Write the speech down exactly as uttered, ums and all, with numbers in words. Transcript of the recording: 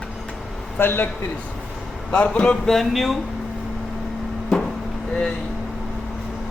চার লাখ তিরিশ। তারপরে ব্র্যান্ড নিউ এই।